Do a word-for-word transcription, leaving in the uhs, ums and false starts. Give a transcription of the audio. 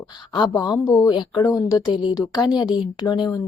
ఆ బాంబు ఎక్కడ ఉందో తెలియదు, కానీ అది ఇంట్లోనే ఉంది.